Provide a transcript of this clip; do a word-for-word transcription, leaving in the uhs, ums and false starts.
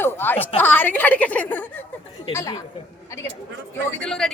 ആ, ഇഷ്ടം ആരെങ്കിലും അടിക്കട്ടെ എന്ന്. അല്ല, അടിക്കട്ടെ, യോഗ്യതയുള്ളവർ.